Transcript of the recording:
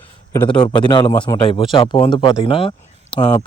கிட்டத்தட்ட ஒரு 14 மாதம் மட்டும் ஆகி போச்சு. அப்போ வந்து பார்த்திங்கன்னா.